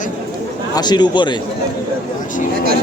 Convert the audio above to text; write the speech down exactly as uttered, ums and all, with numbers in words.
আশির উপরে।